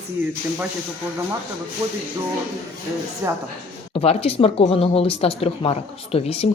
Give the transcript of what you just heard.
Тим паче, що кожна марка виходить до свята. Вартість маркованого листа з трьох марок – 108.